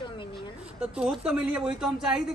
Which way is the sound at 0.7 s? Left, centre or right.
Centre.